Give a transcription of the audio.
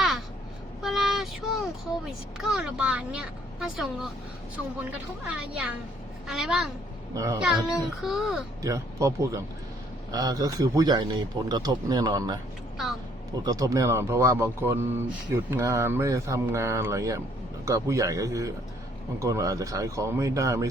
เวลาช่วงโควิด-19 ระบาดเนี่ยมันส่งผลกระทบอะไรอย่างอะไรบ้าง อย่างหนึ่งคือ เดี๋ยวพ่อพูดกันก็คือผู้ใหญ่ในผลกระทบแน่นอนนะ ถูกต้อง ผลกระทบแน่นอน เพราะว่าบางคนหยุดงานไม่ได้ทำงานอะไรเงี้ยแล้วก็ผู้ใหญ่ก็คือบางคนอาจจะขายของไม่ได้ไม่